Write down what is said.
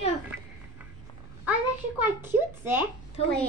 Oh, it's actually quite cute there. Totally.